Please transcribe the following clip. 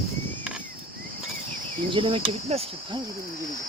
İncelemek de bitmez ki. Hangi birini inceleyeceğim?